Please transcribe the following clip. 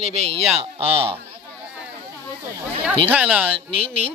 那边一样啊。你看呢？您。